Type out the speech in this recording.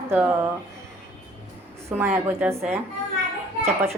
তো সুমাইয়া কইতাছে চাপা।